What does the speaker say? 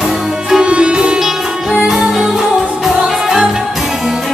When all those worlds are.